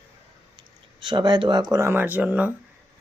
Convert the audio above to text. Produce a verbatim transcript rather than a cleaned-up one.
সবাই দোয়া করো আমার জন্য।